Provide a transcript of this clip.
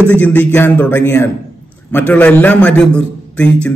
ചിന്തിക്കാൻ തുടങ്ങിയാൽ, മറ്റുള്ള എല്ലാം മാറ്റി നിർത്തി.